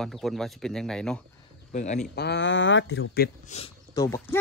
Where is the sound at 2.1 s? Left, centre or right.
Left.